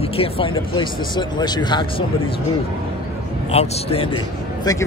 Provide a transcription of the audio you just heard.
You can't find a place to sit unless you hog somebody's booth. Outstanding. Thank you.